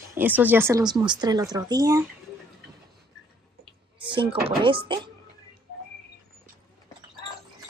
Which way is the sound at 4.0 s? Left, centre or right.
Centre.